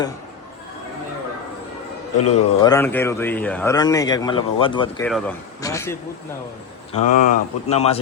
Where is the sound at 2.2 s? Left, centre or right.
Centre.